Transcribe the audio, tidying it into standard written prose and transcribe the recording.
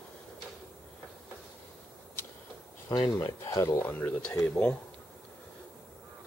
Find my pedal under the table.